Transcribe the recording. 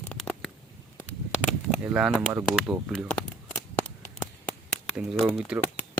એટલે આને મારે ગોતવો પડ્યો. તમે જો મિત્રો.